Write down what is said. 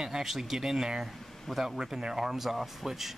Can't actually get in there without ripping their arms off, which